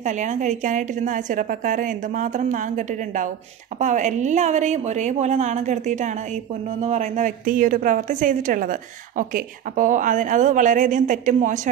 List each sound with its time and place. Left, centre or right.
0.0 s a woman's voice: right